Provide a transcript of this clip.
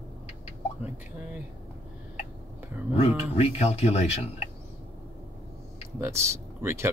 Okay. Route recalculation. That's recalculating.